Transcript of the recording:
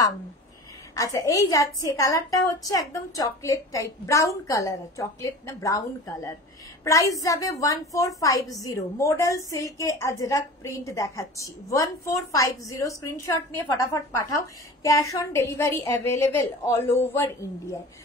আচ্ছা, এই যাচ্ছে কালারটা হচ্ছে একদম chocolate type, brown colour, chocolate না, brown colour. Price যাবে 1450। মডেল সিল্কে আজরাক প্রিন্ট দেখাচ্ছি, 1450। স্ক্রিনশট নিয়ে ফটাফট পাঠাও। Cash on delivery available all over ইন্ডিয়ায়।